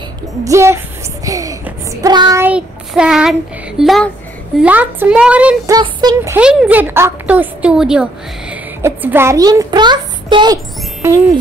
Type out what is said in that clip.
GIFs, sprites, and lots more interesting things in OctoStudio. It's very interesting.